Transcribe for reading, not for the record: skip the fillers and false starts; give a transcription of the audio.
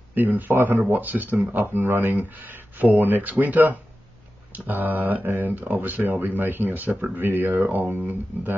even 500 watt system up and running for next winter. And obviously I'll be making a separate video on that.